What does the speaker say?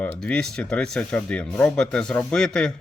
231. Робите зробити.